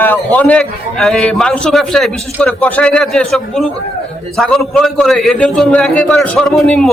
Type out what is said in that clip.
অনেক মাংস ব্যবসায়ী, বিশেষ করে কসাইরা যেসব গরু ছাগল ক্রয় করে, এদের জন্য একেবারে সর্বনিম্ন।